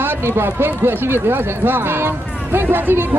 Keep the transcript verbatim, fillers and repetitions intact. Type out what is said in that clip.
นี่บอกเพลงเพื่อชีวิตเรือแสงทอง แม่เพลงเพื่อชีวิต。